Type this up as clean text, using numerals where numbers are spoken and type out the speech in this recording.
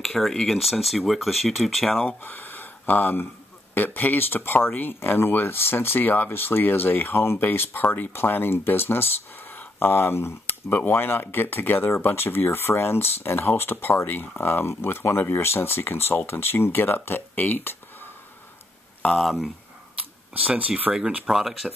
Kara Egan Scentsy Wickless YouTube channel. It pays to party, and with Scentsy obviously is a home-based party planning business. But why not get together a bunch of your friends and host a party with one of your Scentsy consultants? You can get up to 8 Scentsy fragrance products at